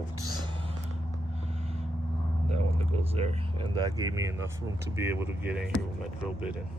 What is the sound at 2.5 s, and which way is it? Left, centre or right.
Speech, right.